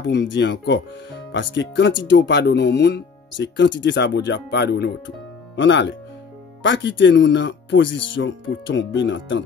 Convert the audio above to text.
Pou m di ankò. Paske kantite ou padone yon moun, se kantite sa Bondye ap padone w tou. Ann ale. Pa kite nou nan pozisyon pou tonbe nan tantasyon.